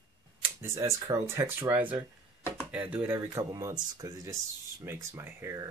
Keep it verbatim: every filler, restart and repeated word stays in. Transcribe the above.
This S-Curl Texturizer. Yeah, I do it every couple months because it just makes my hair.